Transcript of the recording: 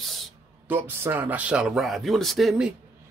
Throw up the sign, I shall arrive. You understand me?